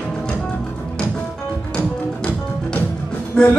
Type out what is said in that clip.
Mélòó.